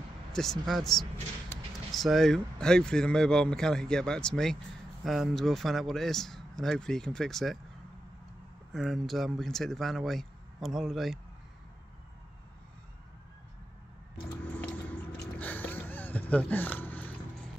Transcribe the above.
Disc and pads. So hopefully the mobile mechanic can get back to me and we'll find out what it is, and hopefully he can fix it, and we can take the van away on holiday.